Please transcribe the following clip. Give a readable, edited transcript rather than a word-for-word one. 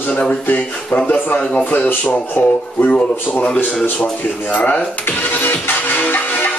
And everything, but I'm definitely gonna play a song called We Roll Up. So I'm gonna listen to this one, Kenny, alright?